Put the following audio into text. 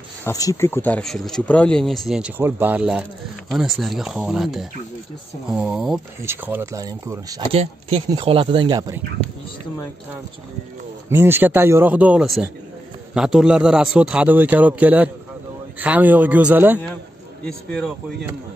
Обшивка, ko'tarib tushirgich, управление, сиденье чехол barlar. Mana sizlarga holati. Xo'p, ichki holatlari ham ko'rinishi. Aka, texnik holatidan gapiring. Hech nima kamchiligi yo'q. Minishga tayyor, xudo xohlasa. Motorlarda расход, ходовой коробка lar hamma yo'g'i go'zal. Espero qo'yganman.